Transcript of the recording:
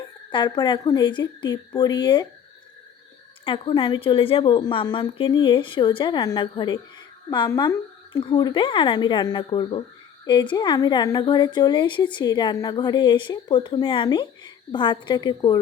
তারপর এখন এই যে টিপ পরিয়ে এখন আমি চলে যাব মাম্মামকে নিয়ে সোজা রান্নাঘরে। মাম্মাম ঘুরবে আর আমি রান্না করব। এই যে আমি রান্নাঘরে চলে এসেছি। রান্নাঘরে এসে প্রথমে আমি ভাতটাকে করব।